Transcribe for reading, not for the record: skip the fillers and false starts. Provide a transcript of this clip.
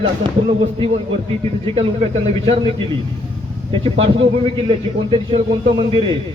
संपूर्ण वस्तीवरती तिथे जे काही लोक आहेत त्यांना विचारणा केली, त्याची पार्श्वभूमी किल्ल्याची, कोणत्या दिशेला कोणतं मंदिर आहे.